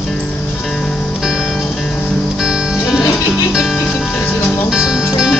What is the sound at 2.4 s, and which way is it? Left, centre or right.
Music, centre.